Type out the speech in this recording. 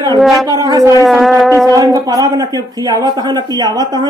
पर है, सारी संपत्ति सारे इनका परा बना के खियावत है, न पियावत है।